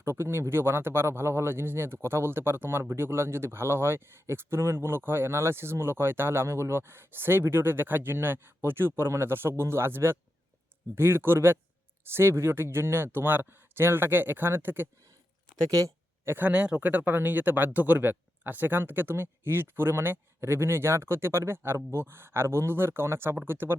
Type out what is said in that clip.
Topic নিয়ে video বানাতে পারো, ভালো ভালো জিনিস নিয়ে কথা বলতে পারো, তোমার ভিডিওগুলো যদি ভালো হয়, এক্সপেরিমেন্টমূলক হয়, অ্যানালাইসিসমূলক হয়, তাহলে আমি বলবো সেই ভিডিওটি দেখার জন্য প্রচুর পরিমাণে দর্শক বন্ধু আসবে, ভিড় করবে। সেই ভিডিওটির জন্য তোমার চ্যানেলটাকে এখানে থেকে থেকে এখানে রকেটের পাড়া নিয়ে যেতে বাধ্য করবে। আর সেখান থেকে তুমি হিউজ পরিমাণে রেভিনিউ জেনারেট করতে পারবে আর বন্ধুদেরকে অনেক সাপোর্ট করতে পারবে।